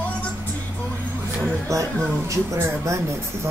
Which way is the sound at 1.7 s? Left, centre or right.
Right.